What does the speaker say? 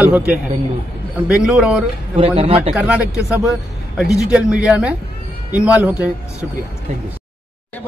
होके हैं। बेंगलुरु और कर्नाटक के सब डिजिटल मीडिया में इन्वॉल्व होके। शुक्रिया। Thank you.